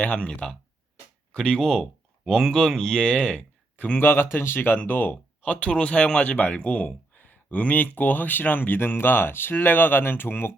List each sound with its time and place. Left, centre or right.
0.0 s speech: left
3.8 s speech: left
4.0 s speech: left
5.5 s speech: left